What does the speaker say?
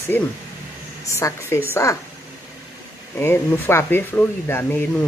M. Sa k fè sa? Hein, nou frape Florida, men nou.